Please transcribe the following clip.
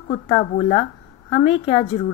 कुत्ता बोला, हमें क्या जरूरत।